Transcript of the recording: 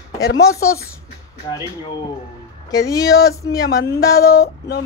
Hermosos. Cariño. Que Dios me ha mandado. No.